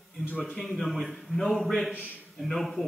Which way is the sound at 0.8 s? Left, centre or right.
Centre.